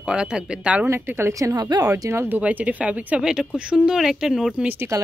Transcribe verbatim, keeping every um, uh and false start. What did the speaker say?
করা থাকবে। দারুণ একটা কালেকশন হবে, original Dubai cherry fabrics হবে। এটা খুব সুন্দর একটা নোট মিষ্টি কালার।